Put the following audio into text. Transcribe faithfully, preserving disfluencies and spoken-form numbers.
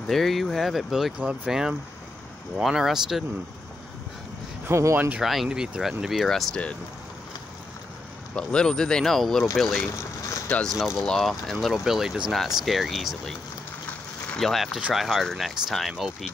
There you have it, Billy Club fam. One arrested and one trying to be threatened to be arrested. But little did they know, little Billy does know the law, and little Billy does not scare easily. You'll have to try harder next time, O P.